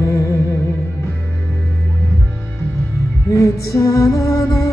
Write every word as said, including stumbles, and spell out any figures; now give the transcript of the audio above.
있잖아.